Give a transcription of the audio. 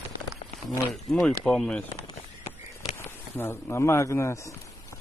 Mój pomysł na magnes.